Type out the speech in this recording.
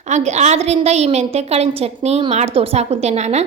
ಆದ್ದರಿಂದ ಈ ಮೆಂತ್ಯಕಾಳಿನ ಚಟ್ನಿ ಮಾಡಿ ತೋರ್ಸಾಕುಂತೆ ನಾನು.